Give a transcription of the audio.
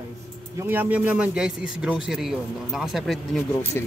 Yung Yum Yum naman guys is grocery yun, no? Naka-separate din yung grocery.